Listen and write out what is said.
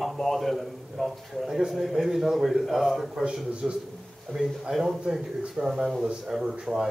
Model and not for. I guess maybe another way to ask the question is just, I mean, I don't think experimentalists ever try